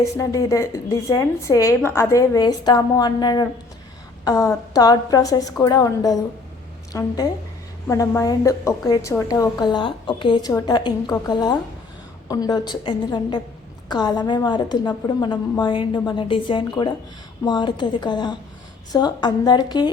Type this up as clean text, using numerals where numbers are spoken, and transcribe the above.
వేసిన design same అదే వేస్తాము అన్న థాట్ ప్రాసెస్ కూడా ఉండదు. అంటే మన మైండ్ ఒకే చోట ఒకలా, ఒకే చోట ఇంకొకలా ఉండొచ్చు. ఎందుకంటే కాలమే మారుతున్నప్పుడు మన మైండ్, మన డిజైన్ కూడా మారుతుంది కదా. సో అందరికీ.